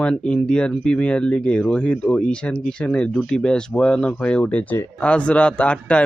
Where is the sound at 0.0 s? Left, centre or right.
Left.